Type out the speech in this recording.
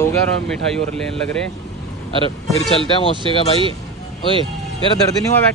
हो गया और मिठाई और लेने लग रहे हैं। और फिर चलते हैं मौसी का भाई। ओए तेरा दर्द नहीं हुआ?